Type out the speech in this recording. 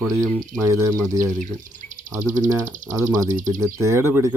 പൊടിയും മൈദയും മതിയായിരിക്കും. അത് പിന്നെ അത് മതി. പിന്നെ തേട് പിടിക്കണം.